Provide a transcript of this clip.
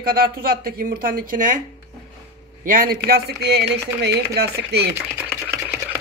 Kadar tuz attık yumurtanın içine. Yani plastik diye eleştirmeyin, plastik değil.